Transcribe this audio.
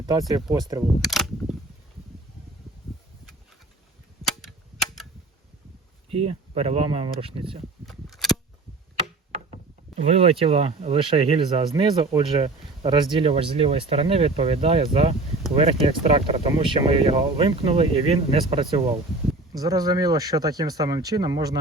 Імітацію пострілу. І переламуємо рушницю. Вилетіла лише гільза знизу, отже, розділювач з лівої сторони відповідає за верхній екстрактор, тому що ми його вимкнули і він не спрацював. Зрозуміло, що таким самим чином можна